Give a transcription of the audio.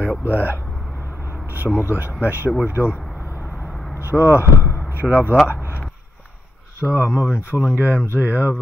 Up there to some other mesh that we've done. So should have that. So I'm having fun and games here.